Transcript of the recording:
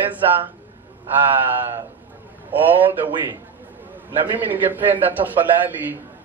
All the way. Na mimi ningependa tafadhali.